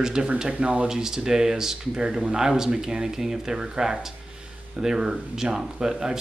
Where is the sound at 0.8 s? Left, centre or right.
Centre.